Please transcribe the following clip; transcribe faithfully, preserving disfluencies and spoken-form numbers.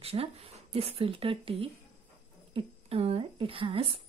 This filter T, it, uh, it has.